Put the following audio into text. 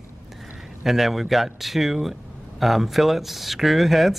And then we've got two Phillips screw heads.